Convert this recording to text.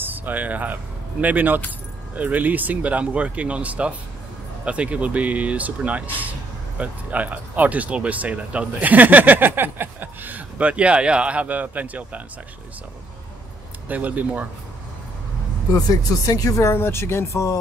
I have. Maybe not releasing, but I'm working on stuff. I think it will be super nice. But artists always say that, don't they? But yeah, I have plenty of plans actually, so there will be more. Perfect. So thank you very much again for